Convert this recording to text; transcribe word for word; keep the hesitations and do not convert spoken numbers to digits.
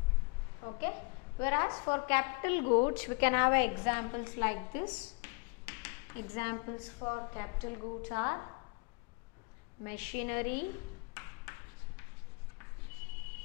Okay. Whereas for capital goods, we can have examples like this. Examples for capital goods are machinery,